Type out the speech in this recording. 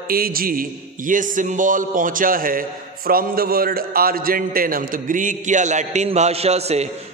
Ag ये symbol पहुंचा है from the word argentenum, तो ग्रीक या लैटिन भाषा से।